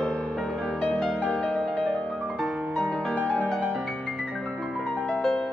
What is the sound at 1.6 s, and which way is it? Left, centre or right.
Music, centre.